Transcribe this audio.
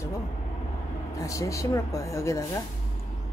다시 심을 거예요. 여기다가.